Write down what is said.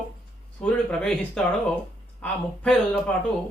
సూర్యుడు ప్రవేశిస్తాడో ఆ 30 రోజుల పాటు.